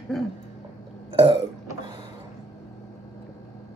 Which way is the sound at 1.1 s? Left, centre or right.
Centre.